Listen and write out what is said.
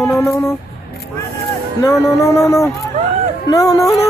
Não, não, não. Não, não, não, não, não. Não, não, não.